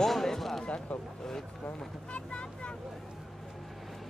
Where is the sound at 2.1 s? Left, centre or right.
Left.